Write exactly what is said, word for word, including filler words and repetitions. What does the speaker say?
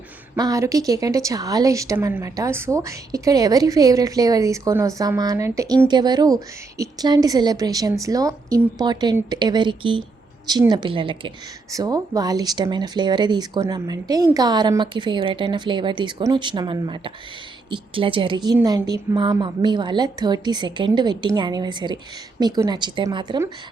మా ఆరుకి కేక్ అంటే చాలా ఇష్టం అనమాట. సో ఇక్కడ ఎవరి ఫేవరెట్ ఫ్లేవర్ తీసుకొని వస్తామా అని అంటే ఇంకెవరు, ఇట్లాంటి సెలబ్రేషన్స్లో ఇంపార్టెంట్ ఎవరికి? చిన్న పిల్లలకే. సో వాళ్ళ ఇష్టమైన ఫ్లేవరే తీసుకొని రమ్మంటే ఇంకా ఆరమ్మకి ఫేవరెట్ అయిన ఫ్లేవర్ తీసుకొని వచ్చినాం అనమాట. ఇట్లా జరిగిందండి మా మమ్మీ వాళ్ళ thirty second wedding anniversary. మీకు నచ్చితే మాత్రం.